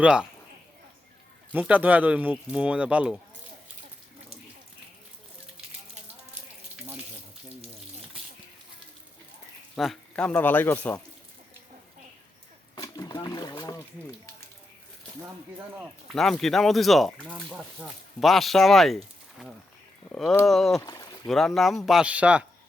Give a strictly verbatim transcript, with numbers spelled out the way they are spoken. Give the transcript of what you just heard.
ঘোড়া মুখটা ধোয়া দই, মুখ মুখ মধ্যে ভালো। না, কামটা ভালাই করছ। নাম কি জানো? নাম কি? নাম অথিস? নাম বাদশা। বাদশা ভাই। ও, ঘোড়ার নাম বাদশা।